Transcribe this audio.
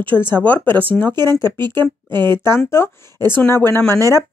El sabor, pero si no quieren que piquen tanto, es una buena manera.